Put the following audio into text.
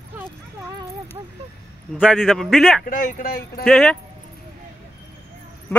जा दिदा बिल्या. इकडे इकडे इकडे. हे हे.